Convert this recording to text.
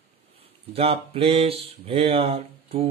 The place where two